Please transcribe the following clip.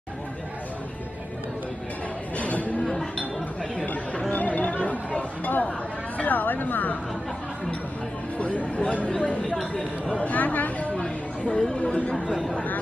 哦，是哦，为什么？回温。啊哈。回温。